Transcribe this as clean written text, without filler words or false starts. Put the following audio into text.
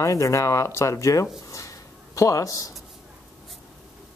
They're now outside of jail. Plus,